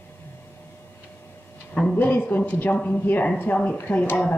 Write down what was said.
And Willie's going to jump in here and tell you all about.